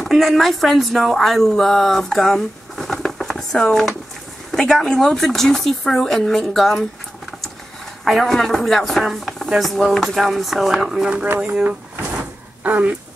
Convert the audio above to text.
And then my friends know I love gum. So they got me loads of Juicy Fruit and mint gum. I don't remember who that was from. There's loads of gum, so I don't remember really who.